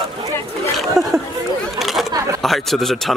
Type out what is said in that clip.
All right, so there's a ton